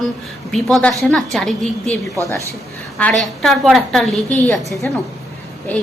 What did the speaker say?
বিপদ আসে না, চারিদিক দিয়ে বিপদ আসে, আর একটার পর একটা লেগেই আছে জানো। এই।